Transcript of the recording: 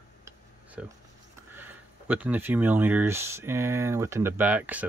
So within a few millimeters and within the back. So